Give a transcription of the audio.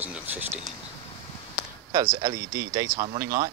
2015. It has LED daytime running light.